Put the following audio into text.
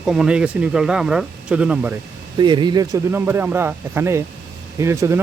Common হয়ে গেছে নিউট্রালটা আমরা 14 নম্বরে। তো এই রিলের 14 নম্বরে আমরা এখানে রিলের 14।